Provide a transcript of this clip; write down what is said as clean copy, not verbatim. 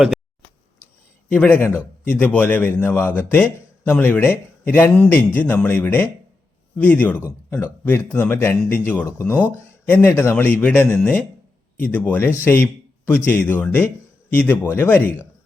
ഇവിടെ കണ്ടോ, ഇതുപോലെ വരുന്ന ഭാഗത്ത് നമ്മളിവിടെ 2 ഇഞ്ച് നമ്മളിവിടെ വീതി കൊടുക്കുന്നു. കണ്ടോ, വിടുത്ത് നമ്മൾ 2 ഇഞ്ച് കൊടുക്കുന്നു. എന്നിട്ട് നമ്മൾ ഇവിടെ നിന്ന് ഇതുപോലെ ഷേപ്പ് ചെയ്തുകൊണ്ട് ഇതുപോലെ വരിക.